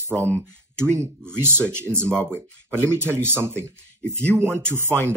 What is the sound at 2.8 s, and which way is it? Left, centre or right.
Speech, right.